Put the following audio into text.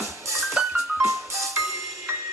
(no speech)